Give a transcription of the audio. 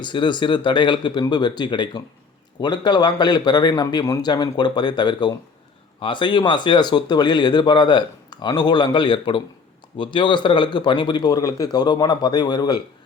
சிறு சிறு தடைகளுக்கு பின்பு வெற்றி கிடைக்கும். கொடுக்கல் வாங்கலில் பிறரை நம்பி முன்ஜாமீன் கொடுப்பதை தவிர்க்கவும். அசையும் அசையா சொத்து வழியில் எதிர்பாராத அனுகூலங்கள் ஏற்படும். உத்தியோகஸ்தர்களுக்கு பணிபுரிபவர்களுக்கு கௌரவமான பதவி உயர்வுகள்.